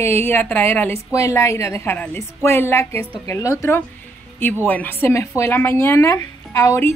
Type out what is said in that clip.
Ir a traer a la escuela, ir a dejar a la escuela, que esto, que el otro. Y bueno, se me fue la mañana. Ahorita.